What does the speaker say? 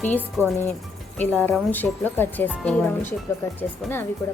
తీసుకొని ఇలా రౌండ్ షేప్లో కట్ చేసుకోవాలి. రౌండ్ షేప్లో కట్ చేసుకొని అవి కూడా.